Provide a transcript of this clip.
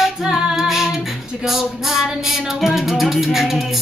Time to go gliding in a one-horse sleigh.